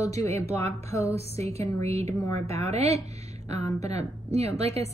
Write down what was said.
Do a blog post so you can read more about it. But you know, like I said,